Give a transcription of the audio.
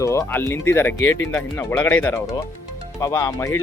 ಅಲ್ಲಿ ನಿಂತಿದ್ದಾರೆ, ಗೇಟಿಂದ ಇನ್ನ ಒಳಗಡೆ ಇದ್ದಾರೆ ಅವರು. ಪಾಪ ಆ ಮಹಿಳೆ.